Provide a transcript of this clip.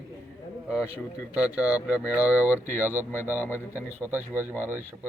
शिवतीर्थाच्या आपल्या मेळाव्यावरती आझाद मैदानामध्ये त्यांनी स्वतः शिवाजी महाराज शपथ.